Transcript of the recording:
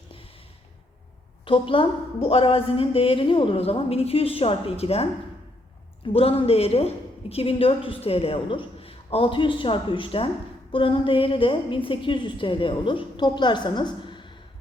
Toplam bu arazinin değeri ne olur o zaman? 1200 çarpı 2'den buranın değeri 2400 TL olur. 600 çarpı 3'ten buranın değeri de 1800 TL olur. Toplarsanız.